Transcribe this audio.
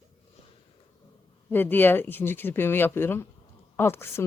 Ve diğer ikinci kirpiğimi yapıyorum. Alt kısım.